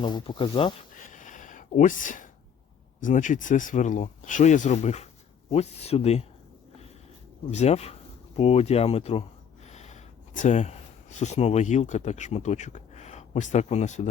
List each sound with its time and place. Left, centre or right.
0.0 s speech: centre
0.9 s a sound: left
3.0 s speech: left
7.5 s speech: left